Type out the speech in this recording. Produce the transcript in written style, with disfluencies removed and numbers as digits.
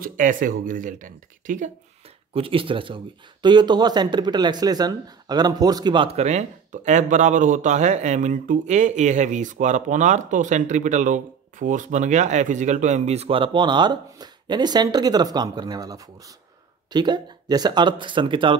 ऐसे होगी रिजल्टेंट की, ठीक है, कुछ इस तरह से होगी। तो ये तो हुआ सेंट्रीपिटल एक्सेलरेशन। अगर हम फोर्स की बात करें तो F बराबर होता है m into ए, ए है v square upon are, तो सेंट्रीपिटल फोर्स बन गया F is equal to m v square upon r, यानी सेंटर की तरफ काम करने वाला फोर्स, ठीक है। जैसे अर्थ सन के चारों